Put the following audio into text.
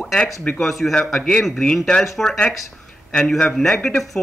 2x because you have again green tiles for x, and you have negative